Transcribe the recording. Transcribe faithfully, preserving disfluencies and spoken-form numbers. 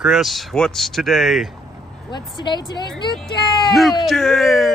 Chris, what's today? What's today? Today's Nuke Day! Nuke Day!